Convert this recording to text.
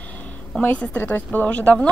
У моей сестры, то есть, было уже давно.